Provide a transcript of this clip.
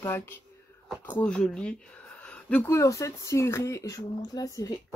Pack, trop joli. Du coup, dans cette série, je vous montre la série.